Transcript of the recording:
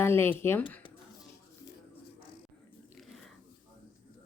ലേഹ്യം.